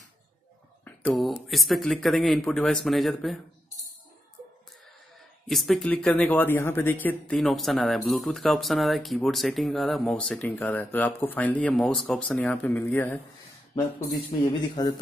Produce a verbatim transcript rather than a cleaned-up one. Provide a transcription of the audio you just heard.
तो इस पे क्लिक करेंगे input device manager पे। इस पे क्लिक करने के बाद यहाँ पे देखिए तीन ऑप्शन आ रहा है, ब्लूटूथ का ऑप्शन आ रहा है, कीबोर्ड सेटिंग का आ रहा है, माउस सेटिंग का आ रहा है। तो आपको फाइनली ये माउस का ऑप्शन यहाँ पे मिल गया है। मैं आपको बीच में ये भी दिखा देता हूँ।